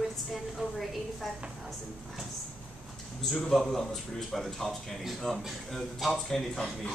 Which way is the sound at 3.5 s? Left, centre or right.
Centre.